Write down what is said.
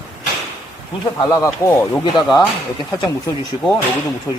붓에 발라갖고 여기다가 이렇게 살짝 묻혀주시고 여기도 묻혀주시고.